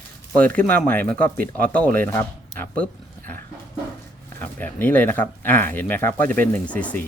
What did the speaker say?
เปิดขึ้นมาใหม่มันก็ปิด auto เลยนะครับปุ๊บ แบบนี้เลยนะครับเห็นไหมครับก็จะเป็น1 cc.